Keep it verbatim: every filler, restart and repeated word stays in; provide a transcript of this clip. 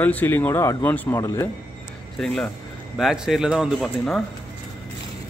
சீலிங்கோட advance model, சரிங்களா? Back சைடில் தான் வந்து பார்த்தீங்கன்னா.